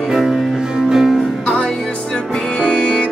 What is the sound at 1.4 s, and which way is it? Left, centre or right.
Music, left.